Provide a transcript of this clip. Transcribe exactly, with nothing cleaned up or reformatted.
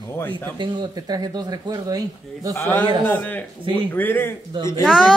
Oh, y te tengo, te traje dos recuerdos ahí, dos playeras. Sí. Miren. Donde No.